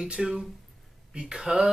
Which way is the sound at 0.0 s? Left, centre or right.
Right.